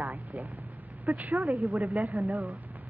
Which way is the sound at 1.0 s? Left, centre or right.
Right.